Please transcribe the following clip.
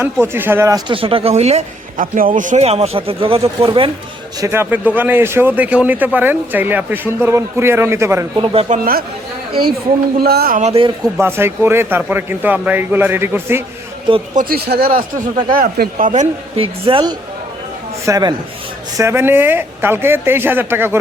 25,800 টাকা হইলে আপনি অবশ্যই আমার সাথে যোগাযোগ করবেন। সেটা আপনি দোকানে এসেও দেখেও নিতে পারেন, চাইলে আপনি সুন্দরবন কুরিয়ারও নিতে পারেন, কোনো ব্যাপার না। এই ফোনগুলা আমাদের খুব বাছাই করে তারপরে কিন্তু আমরা এইগুলা রেডি করছি। তো 25,800 টাকায় আপনি পাবেন পিক্সেল 7, 7-এ কালকে 23,000 টাকা করে।